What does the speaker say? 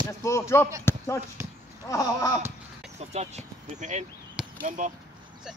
Yes, ball, drop, touch. Oh, wow. Soft touch, whip it in. Number.